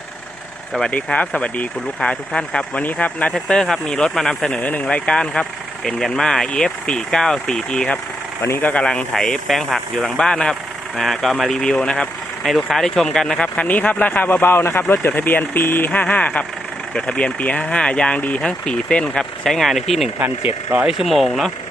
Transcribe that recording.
สวัสดีครับ สวัสดีคุณลูกค้าทุกท่านครับ วันนี้ครับนัทแทรกเตอร์ครับมีรถมานำเสนอหนึ่งรายการครับ เป็นยันมา EF 494T ครับ วันนี้ก็กำลังไถแปลงผักอยู่หลังบ้านนะครับนะก็มารีวิวนะครับ ให้ลูกค้าได้ชมกันนะครับ คันนี้ครับราคาเบาๆนะครับ รถจดทะเบียนปี 55 ครับ จดทะเบียนปี 55 ยางดีทั้ง 4 เส้นครับ ใช้งานในที่ 1,700 ชั่วโมงเนาะ